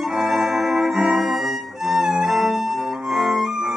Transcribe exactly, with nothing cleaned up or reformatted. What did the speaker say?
(no speech)